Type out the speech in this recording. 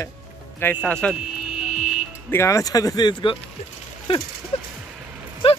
Guys शाश्वत दिखाना चाहते थे इसको।